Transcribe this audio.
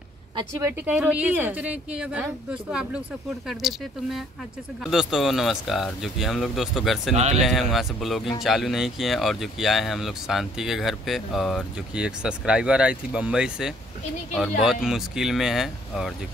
अच्छी बेटी कहीं रोती है। सोच रहे हैं कि अगर दोस्तों आप लोग सपोर्ट कर देते तो मैं अच्छे से। दोस्तों नमस्कार, जो कि हम लोग दोस्तों घर से निकले हैं, वहाँ से ब्लॉगिंग चालू नहीं किए हैं और जो कि आए हैं हम लोग शांति के घर पे। और जो कि एक सब्सक्राइबर आई थी बम्बई से और बहुत मुश्किल में है और जो।